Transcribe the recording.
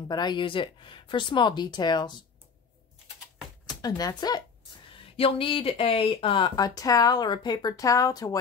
But I use it for small details. And that's it. You'll need a towel or a paper towel to wipe.